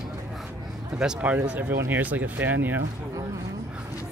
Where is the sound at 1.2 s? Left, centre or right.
Centre.